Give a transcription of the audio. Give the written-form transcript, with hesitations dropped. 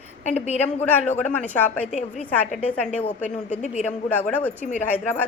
And బీరంగూడలో కూడా మన shop అయితే every Saturday Sunday open ఉంటుంది. బీరంగూడ కూడా వచ్చి మీరు హైదరాబాద్.